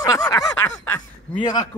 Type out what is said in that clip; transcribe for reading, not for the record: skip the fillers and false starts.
Mi